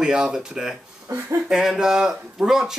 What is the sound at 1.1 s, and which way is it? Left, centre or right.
Speech, right.